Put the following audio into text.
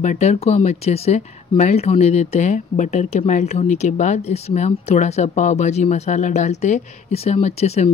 Butter को हम अच्छे से मेल्ट होने देते हैं। बटर के मेल्ट होने के बाद इसमें हम थोड़ा सा पाव भाजी मसाला डालते हैं। इसे हम अच्छे से।